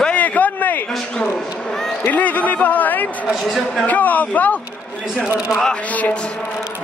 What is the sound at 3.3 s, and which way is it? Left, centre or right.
Speech, centre.